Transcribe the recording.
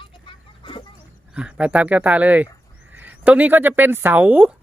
ไปตามแก้วตาเลย ตรงนี้ก็จะเป็นเสา